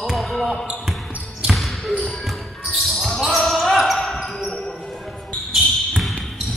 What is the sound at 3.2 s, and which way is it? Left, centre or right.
Basketball bounce, centre.